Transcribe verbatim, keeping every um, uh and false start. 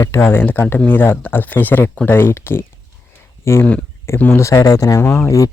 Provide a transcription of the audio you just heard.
Set కాదు, ఎందుకంటే మీద అది ప్రెషర్ ఎక్కువ ఉంటుంది వీటికి. ఈ ముందు సైడ్ అయితేనేమో.